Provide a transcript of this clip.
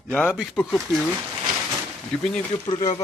Já bych pochopil, kdyby někdo prodával.